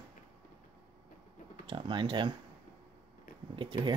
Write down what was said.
Don't mind him. Get through here.